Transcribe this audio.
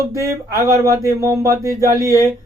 দ্বীপ, আগরবাতি, মোমবাতি জ্বালিয়ে।